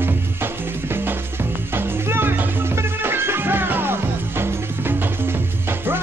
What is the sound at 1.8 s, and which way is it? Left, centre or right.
Music, right.